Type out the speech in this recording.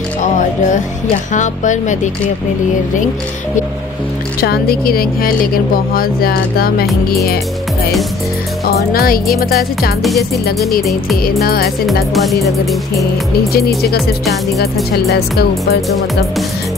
और यहाँ पर मैं देख रही हूँ अपने लिए रिंग, चांदी की रिंग है लेकिन बहुत ज़्यादा महंगी है गाइस। और ना ये मतलब ऐसे चांदी जैसी लग नहीं रही थी, ये ना ऐसे नग वाली लग रही थी। नीचे नीचे का सिर्फ चांदी का था छल्ला, इसका ऊपर जो मतलब।